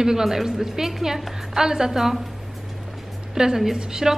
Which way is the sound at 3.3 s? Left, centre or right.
Centre.